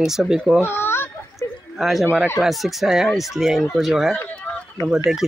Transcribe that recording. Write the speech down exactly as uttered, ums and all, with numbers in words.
सभी को। आज हमारा क्लास सिक्स आया, इसलिए इनको जो है नवोदय की।